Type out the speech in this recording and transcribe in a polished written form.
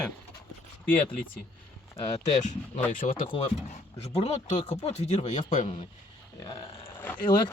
Петліці теж, ну, якщо от такого жбурнуть, то капот відірве, я впевнений.